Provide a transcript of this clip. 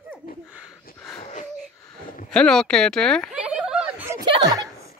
Hello, Katie.